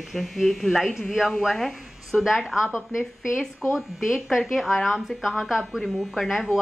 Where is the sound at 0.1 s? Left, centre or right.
Centre.